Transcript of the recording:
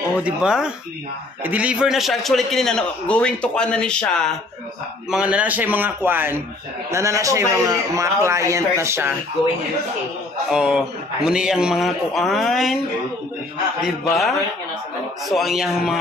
Oh, di ba? I-deliver na siya. Actually, kini na going to kuan na ni siya. Mga nana siya yung mga kuan. Nana na siya yung mga client na siya. Going UK. Oh, muni ang mga kuan. Di ba? So ang iyang mga